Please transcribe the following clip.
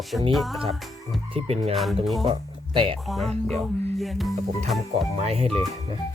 ตรงนี้นะครับที่เป็นงานตรงนี้ก็แตกนะเดี๋ยว ผมทำกรอบไม้ให้เลยนะ.